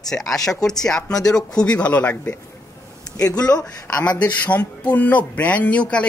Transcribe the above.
আশা করছি আপনাদেরও খুবই ভালো লাগবে। এগুলো আমাদের সম্পূর্ণ ব্র্যান্ড নিউ।